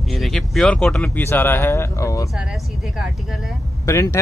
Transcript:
ये देखिए pure cotton piece आ रहा है और आ रहा है, सीधे का आर्टिकल है, प्रिंट है।